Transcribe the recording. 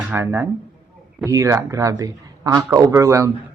Tahanan. Bihira, grabe. Nakaka-overwhelm.